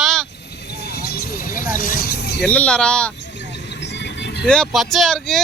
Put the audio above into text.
எல்லல்லாரா? ஏ பச்சையா இருக்கு.